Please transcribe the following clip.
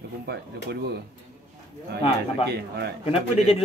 24, 22. Ha, yes, nampak? Okay, alright. Kenapa dia jadi